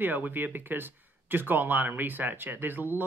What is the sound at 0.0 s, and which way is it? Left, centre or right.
Speech, right.